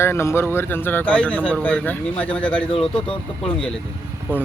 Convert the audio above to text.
काय नंबर वगैरे त्यांचा काय कॉन्टॅक्ट नंबर काही नाही साहेब, काही वगैरे काय? नाही. मी माझ्या माझ्या गाडीजवळ होतो, तो तो पळून गेले ते. पळून.